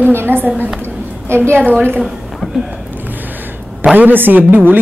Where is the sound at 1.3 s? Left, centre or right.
Right.